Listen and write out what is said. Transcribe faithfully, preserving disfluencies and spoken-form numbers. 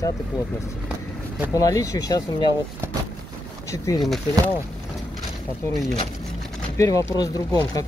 Пятой плотности. Но по наличию сейчас у меня вот четыре материала, которые есть. Теперь вопрос в другом. Как